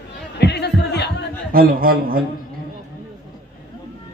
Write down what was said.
Hello hello hello.